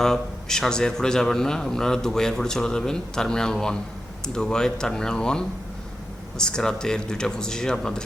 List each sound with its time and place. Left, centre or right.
0.0 s a man's voice: centre